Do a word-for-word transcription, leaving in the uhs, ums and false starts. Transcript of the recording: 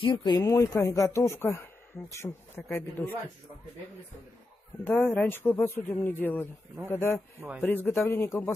Стирка, и мойка, и готовка. В общем, такая бедовка. Да, раньше колбасу днем не делали. Ну, когда бывает. При изготовлении колбасы.